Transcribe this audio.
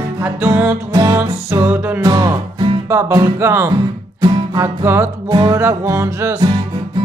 I don't want soda nor bubble gum. I got what I want, just.